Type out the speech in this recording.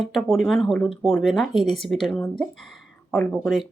একটা পরিমাণ হলুদ পড়বে না এই রেসিপিটার মধ্যে, অল্প করে।